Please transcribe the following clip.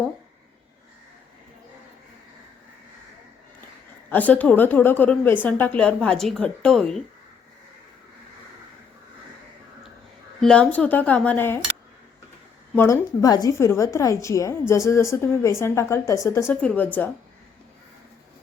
असं थोडं थोडं करून बेसन टाकल्यावर भाजी घट्ट होईल. लम्स होता कामा नये म्हणून भाजी फिरवत राहायची आहे. जसं जसं तुम्ही बेसन टाकाल तसं तसं फिरवत जा.